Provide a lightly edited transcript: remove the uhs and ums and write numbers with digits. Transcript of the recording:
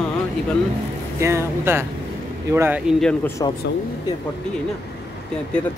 Even त्यहाँ उता एउटा इन्डियनको सप छ ऊ त्यहाँपट्टि होइन, त्यहाँ त्यता।